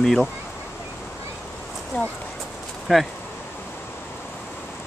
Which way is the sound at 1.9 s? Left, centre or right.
Left.